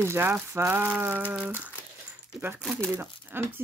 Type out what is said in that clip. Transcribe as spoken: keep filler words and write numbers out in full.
Jafar. Et par contre, il est dans un petit